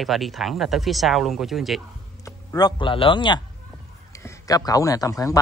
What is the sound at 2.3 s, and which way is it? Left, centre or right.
A man's voice, centre.